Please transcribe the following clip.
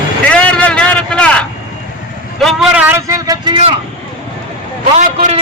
தேர்தல் நேரத்தில் ஒவ்வொரு அரசியல் கட்சியும் வாக்குறுதி.